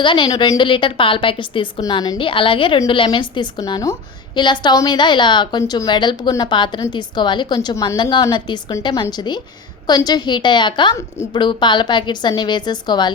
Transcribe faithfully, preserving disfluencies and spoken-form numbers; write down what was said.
నేను రెండు లీటర్ పాల ప్యాకెట్స్ తీసుకున్నానండి. అలాగే రెండు లెమన్స్ తీసుకున్నాను. ఇలా స్టవ్ మీద ఇలా కొంచెం వెడల్పుగున్న పాత్రను తీసుకోవాలి. కొంచెం మందంగా ఉన్నది తీసుకుంటే మంచిది. కొంచెం హీట్ అయ్యాక ఇప్పుడు పాల ప్యాకెట్స్ అన్నీ వేసేసుకోవాలి.